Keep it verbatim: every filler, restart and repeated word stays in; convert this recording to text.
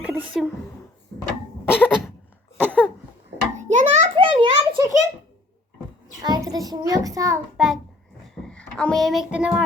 Arkadaşım. Ya ne yapıyorsun ya, bir çekil. Arkadaşım yok, sağ ol ben. Ama yemekte ne var?